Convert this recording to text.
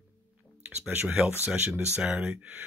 Special health session this Saturday.